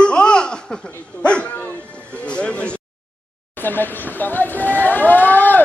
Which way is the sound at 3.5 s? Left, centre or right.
Left.